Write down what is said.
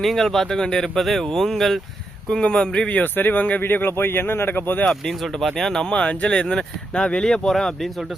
நீங்கள் பார்த்து கொண்டு இருப்பது உங்கள் குங்குமம் ரிவ்யூ. சரி வாங்க வீடியோக்குள்ள போய் என்ன நடக்க போகுது அப்படின்னு சொல்லிட்டு பார்த்தீங்கன்னா, நம்ம அஞ்சலி இருந்து நான் வெளியே போகிறேன் அப்படின்னு சொல்லிட்டு.